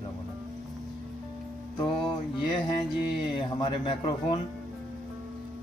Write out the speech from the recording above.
तो ये हैं जी हमारे माइक्रोफोन।